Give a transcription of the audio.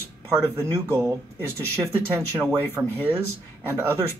Part of the new goal is to shift attention away from his and others'